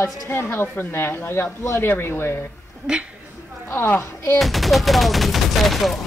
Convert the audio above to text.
Lost 10 health from that, and I got blood everywhere. Oh, and look at all these special